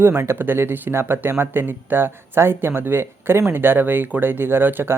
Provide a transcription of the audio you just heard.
ಮದುವೆ ಮಂಟಪದಲ್ಲಿ ರಿಷಿ ನಾಪತ್ತೆ, ಮತ್ತೆ ನಿಂತ ಸಾಹಿತ್ಯ ಮದುವೆ. ಕರಿಮಣಿ ಧಾರಾವಾಹಿ ಕೂಡ ಇದೀಗ ರೋಚಕ.